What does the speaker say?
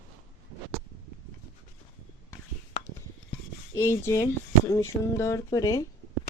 এই যে আমি সুন্দর করে।